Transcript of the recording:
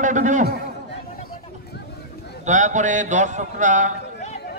দয়া করে দর্শকরা।